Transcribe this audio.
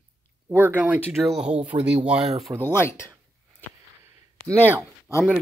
We're going to drill a hole for the wire for the light. Now, I'm going to